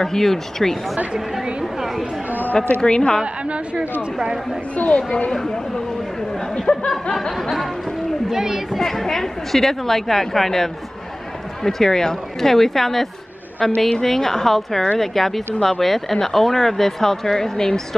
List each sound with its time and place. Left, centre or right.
0.0 s speech: centre
1.4 s a woman's voice: centre
2.6 s a woman's voice: centre
4.7 s a woman's voice: left
5.3 s speech: centre
6.7 s a woman's voice: centre
7.2 s speech: centre
8.3 s a woman's voice: centre
8.7 s speech: centre
13.7 s a woman's voice: left
14.0 s speech: centre